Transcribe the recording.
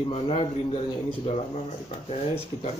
Dimana grindernya ini sudah lama nggak dipakai, sekitar